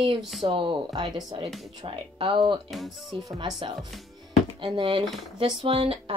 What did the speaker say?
So I decided to try it out and see for myself. And then this one,